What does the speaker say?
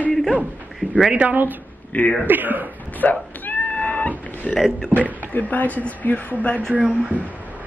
Ready to go. You ready, Donald? Yeah. So cute. Let's do it. Goodbye to this beautiful bedroom.